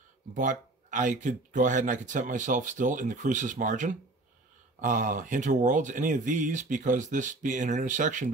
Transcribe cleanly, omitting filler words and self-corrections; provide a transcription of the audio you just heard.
But I could go ahead and I could set myself still in the Crucis Margin, Hinterworlds, any of these, because this be an intersection.